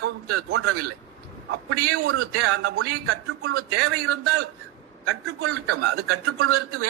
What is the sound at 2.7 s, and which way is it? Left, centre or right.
A man's voice, right.